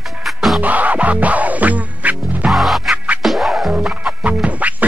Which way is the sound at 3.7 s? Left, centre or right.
Centre.